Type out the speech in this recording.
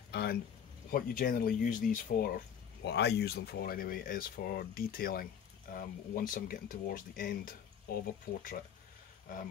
And what you generally use these for, or what I use them for anyway, is for detailing. Once I'm getting towards the end of a portrait.